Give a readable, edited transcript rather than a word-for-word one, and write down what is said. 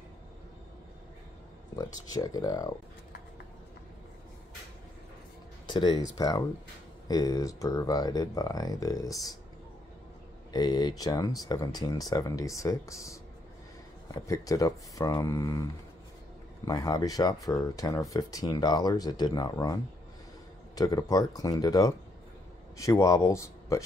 Let's check it out. Today's power is provided by this AHM 1776. I picked it up from my hobby shop for $10 or $15. It did not run. Took it apart, cleaned it up. She wobbles, but